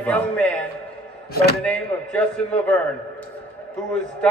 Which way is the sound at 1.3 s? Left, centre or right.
Left.